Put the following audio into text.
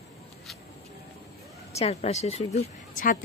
চারপাশে শুধু ছাতে।